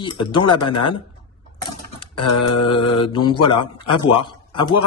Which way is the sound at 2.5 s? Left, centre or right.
Centre.